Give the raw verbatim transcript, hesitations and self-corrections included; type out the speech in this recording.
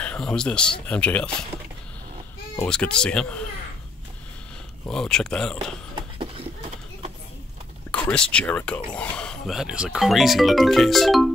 Oh, who's this? M J F. Always good to see him. Whoa, check that out. Chris Jericho. That is a crazy looking case.